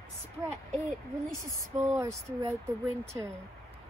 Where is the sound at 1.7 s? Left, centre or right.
Centre.